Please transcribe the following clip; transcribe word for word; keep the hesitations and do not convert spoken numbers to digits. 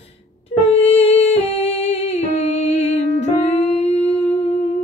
Dream, dream.